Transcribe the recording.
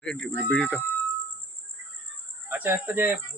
ভিডিওটা। আচ্ছা, একটা যে।